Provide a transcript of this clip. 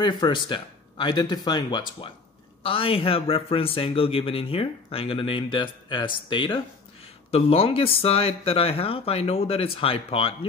Very first step, identifying what's what. I have reference angle given in here. I'm going to name that as theta. The longest side that I have, I know that it's hypotenuse.